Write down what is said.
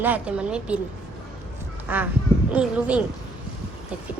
ได้แต่มันไม่บิน นี่ลู่วิ่ง แต่ปิด